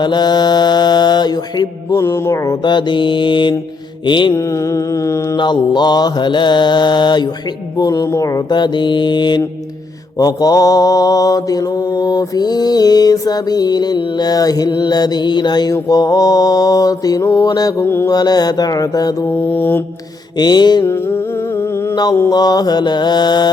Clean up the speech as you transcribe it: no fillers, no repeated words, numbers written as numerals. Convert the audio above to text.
لا يحب المعتدين. إن الله لا يحب المعتدين. وقاتلوا في سبيل الله الذين يقاتلونكم ولا تعتدوا إن الله لا.